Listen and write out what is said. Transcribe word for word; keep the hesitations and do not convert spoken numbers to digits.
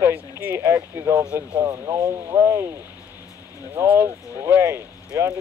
Ski exit of the tunnel. No way. No way. You understand?